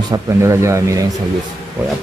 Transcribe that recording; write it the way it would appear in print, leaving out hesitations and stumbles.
A prender la llave, miren esa luz. Voy a